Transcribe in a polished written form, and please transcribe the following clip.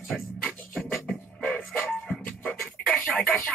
Kasha.